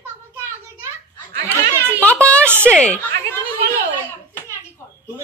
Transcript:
পাপা আসছে। আগে তুমি বলো।